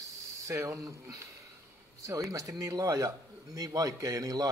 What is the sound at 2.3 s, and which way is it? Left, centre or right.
A man's voice, right.